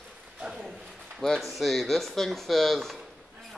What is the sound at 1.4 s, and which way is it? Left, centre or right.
Speech, centre.